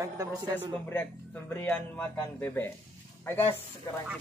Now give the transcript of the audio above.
Kita bersihkan dulu. Pemberian makan bebek. Ayo guys, sekarang kita.